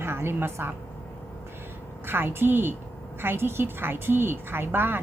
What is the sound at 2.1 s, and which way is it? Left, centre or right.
A woman's voice, right.